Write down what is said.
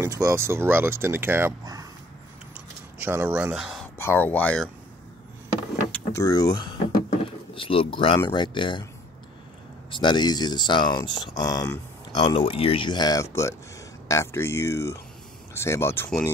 2012 Silverado extended cab. Trying to run a power wire through this little grommet right there. It's not as easy as it sounds. I don't know what years you have, but after you say about 20